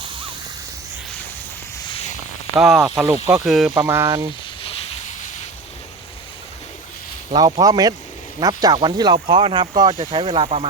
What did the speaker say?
ก็สรุปก็คือประมาณ เราเพาะเม็ดนับจากวันที่เราเพาะนะครับ ก็จะใช้เวลาประมาณ